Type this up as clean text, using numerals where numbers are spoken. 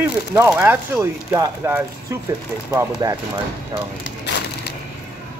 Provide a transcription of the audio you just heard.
No, actually, guys, 250 probably back in my town.